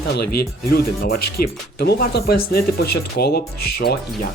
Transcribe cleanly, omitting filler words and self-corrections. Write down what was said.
Та нові люди, новачки. Тому варто пояснити початково, що і як.